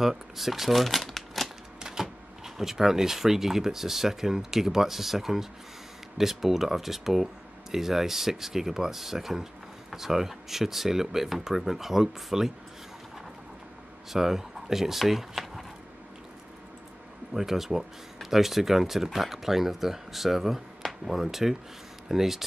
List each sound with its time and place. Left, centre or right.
0.0 s speech: centre
1.8 s speech: centre
14.1 s speech: centre
17.3 s speech: centre